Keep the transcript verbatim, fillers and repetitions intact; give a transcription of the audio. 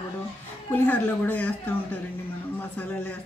కూడా పులిహోరలో కూడా వేస్తూ ఉంటారండి. మనం మసాలాలు వేస్తూ.